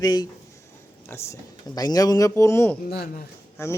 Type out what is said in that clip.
দেই আছে ভাঙ্গা ভুঙ্গা পড়মু। না না। আমি।